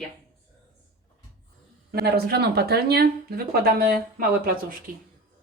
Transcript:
Na rozgrzaną patelnię wykładamy małe placuszki.